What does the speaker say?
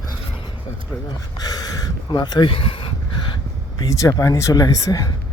তারপরে মাথায় ভিজা পানি চলে আসছে।